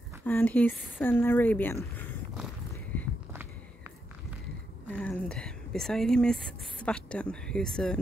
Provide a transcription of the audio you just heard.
And he's an Arabian. And beside him is Svarten, who's a